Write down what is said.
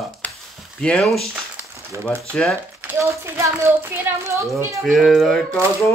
Pięść. Zobaczcie. I otwieramy, otwieramy, otwieramy. Otwieraj,